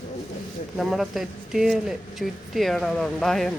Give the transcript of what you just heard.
നമ്മുടെ തെറ്റിയിൽ ചുറ്റിയാണ് അതുണ്ടായത്.